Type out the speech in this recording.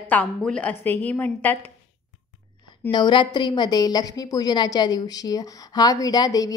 तांबूल असेही म्हणतात. नवरात्रीमध्ये लक्ष्मीपूजनाच्या दिवशी हा विडा देवी.